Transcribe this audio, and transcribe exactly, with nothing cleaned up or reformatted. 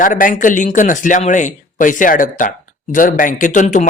आधार bank link नसल्यामुळे पैसे अडकतात. जर बँकेतून तुम्हाला.